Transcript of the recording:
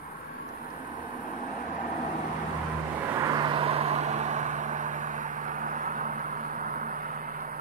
(no speech)